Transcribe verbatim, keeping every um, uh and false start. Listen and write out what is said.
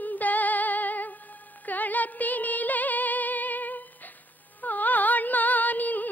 களத்தினிலே ஆண்மானின்.